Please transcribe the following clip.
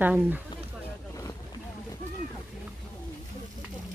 Sana.